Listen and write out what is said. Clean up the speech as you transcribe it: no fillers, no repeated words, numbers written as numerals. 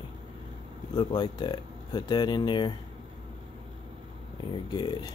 You look like that. Put that in there and you're good.